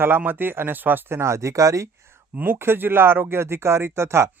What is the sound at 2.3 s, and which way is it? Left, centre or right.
Speech, right.